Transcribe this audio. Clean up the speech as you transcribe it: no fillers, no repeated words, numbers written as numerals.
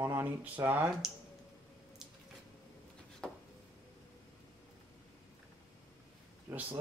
One on each side. Just